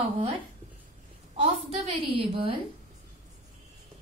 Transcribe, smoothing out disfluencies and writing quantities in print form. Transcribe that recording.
Power of the variable.